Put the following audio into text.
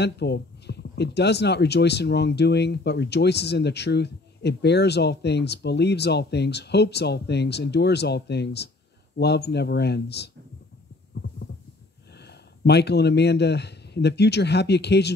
It does not rejoice in wrongdoing, but rejoices in the truth. It bears all things, believes all things, hopes all things, endures all things. Love never ends. Michael and Amanda, in the future happy occasions